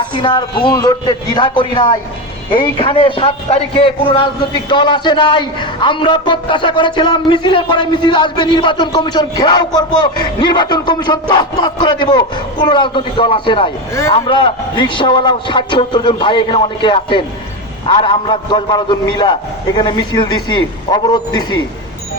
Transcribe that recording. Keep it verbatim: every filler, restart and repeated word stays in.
হাসিনার ভুল ধরতে দ্বিধা করি নাই। এইখানে সাত তারিখে কোনো রাজনৈতিক দল আসে নাই। আমরা প্রত্যাশা করেছিলাম মিছিলের পরে মিছিল আসবে, নির্বাচন কমিশন ঘেরাও করব, নির্বাচন কমিশন তছনছ করে দিব। কোনো রাজনৈতিক দল আসে নাই। আমরা রিক্সাওয়ালা ষাট সত্তর জন ভাই এখানে অনেকে আছেন, আর আমরা দশ বারো জন মিলা এখানে মিছিল দিছি, অবরোধ দিছি।